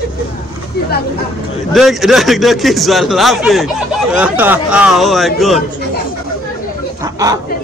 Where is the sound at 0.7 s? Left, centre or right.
Left.